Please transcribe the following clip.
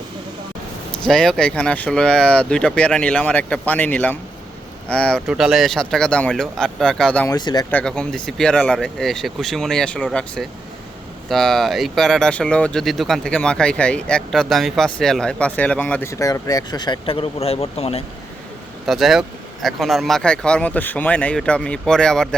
যাই হোক, এখানে আসলে দুইটা পেয়ারা নিলাম আর একটা পানি নিলাম। টোটালে 7 টাকা দাম হইলো, 8 টাকা দাম হয়েছিল, 1 টাকা কম দিছি পেয়ারালারে, সে খুশি মনেই আসলে রাখছে। তা এই পেয়ারাটা আসলে যদি দোকান থেকে মাখাই খাই, একটার দামই 5 রিয়াল হয়। 5 রিয়ালে বাংলাদেশি টাকার প্রায় 160 টাকার উপর হয় বর্তমানে। তা যাই হোক, এখন আর মাখায় খাওয়ার মতো সময় নাই, ওটা আমি পরে আবার।